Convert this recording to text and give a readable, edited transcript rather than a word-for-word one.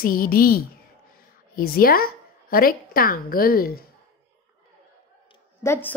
Is a rectangle. That's